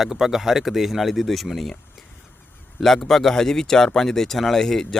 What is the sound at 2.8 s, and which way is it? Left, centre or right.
Speech, centre.